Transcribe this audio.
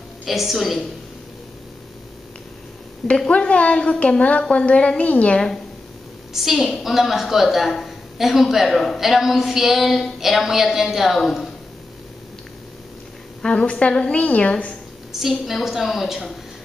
Es Zully. ¿Recuerda algo que amaba cuando era niña? Sí, una mascota. Es un perro. Era muy fiel, era muy atenta a uno. ¿Ama usted a los niños? Sí, me gustan mucho.